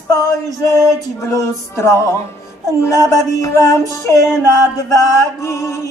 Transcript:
Spojrzeć w lustro, nabawiłam się nadwagi.